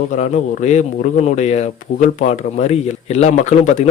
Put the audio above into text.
ஒரே முருகனுடைய புகழ் பாடுற மாதிரி எல்லா மக்களும் பார்த்தீங்கன்னா.